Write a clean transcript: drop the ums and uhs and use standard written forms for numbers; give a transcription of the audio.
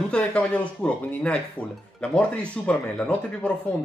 Caduta del Cavaliere Oscuro, quindi Knightfall, la morte di Superman, la notte più profonda.